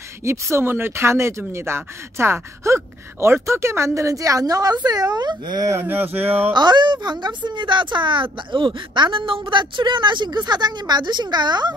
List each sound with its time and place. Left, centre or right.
0.2 s a woman's voice: right
5.8 s a sound: right
6.5 s a woman's voice: right